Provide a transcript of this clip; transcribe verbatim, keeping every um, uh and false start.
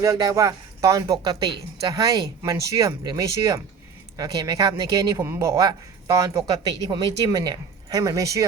เลือกได้ว่าตอนปกติจะให้มันเชื่อมหรือไม่เชื่อม โอเคไหมครับ ในเคสนี้ผมบอกว่าตอนปกติที่ผมไม่จิ้มมันเนี่ยให้มันไม่เชื่อม